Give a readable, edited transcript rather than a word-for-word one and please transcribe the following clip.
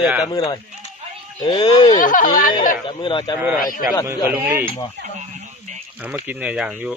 จับมือหน่อย เออโอเคจับมือหน่อยจับมือหน่อย จับมือกับลุงลี่ เอามากินเนื้อย่างอยู่